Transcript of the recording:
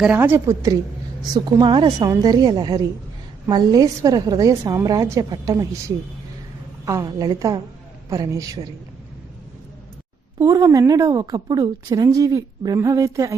రాజపుత్రి, సుకుమార సౌందర్య లహరి, మల్లేశ్వర హృదయ సామ్రాజ్య పట్టమహిషి ఆ లలితా పరమేశ్వరి. పూర్వమెన్నడో ఒకప్పుడు చిరంజీవి బ్రహ్మవేత్త.